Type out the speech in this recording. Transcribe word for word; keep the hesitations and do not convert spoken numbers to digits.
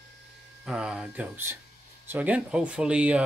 uh, goes. So again, hopefully. Uh,